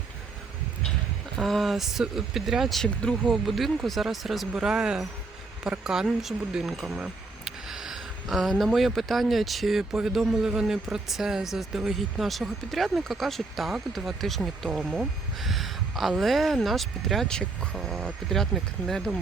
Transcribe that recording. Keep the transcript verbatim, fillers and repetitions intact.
А, с- Підрядчик другого будинку зараз розбирає паркан між будинками. А, На моє питання, чи повідомили вони про це заздалегідь нашого підрядника, кажуть, так, два тижні тому. Але наш підрядчик, а, підрядник не домовився.